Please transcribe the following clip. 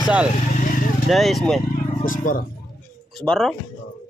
سأل. ده اسمه إيه؟ كزبرة. كزبرة؟